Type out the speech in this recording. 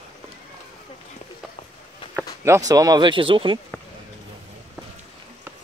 Na, sollen wir mal welche suchen?